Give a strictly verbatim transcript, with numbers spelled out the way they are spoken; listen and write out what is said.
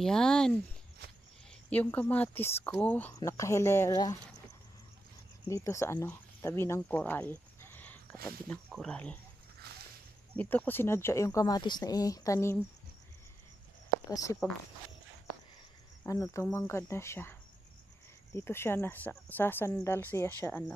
Yan. Yung kamatis ko, nakahilera. Dito sa ano, tabi ng koral. Katabi ng koral. Dito ko sinadya yung kamatis na itanim. Kasi pag ano, tumangkad na siya. Dito siya nasa, sasandal siya siya ano.